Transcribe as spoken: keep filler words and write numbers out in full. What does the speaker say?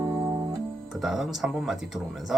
그 다음 삼 번 마디 들어오면서.